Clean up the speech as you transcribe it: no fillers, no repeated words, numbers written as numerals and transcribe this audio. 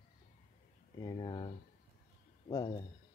And, well,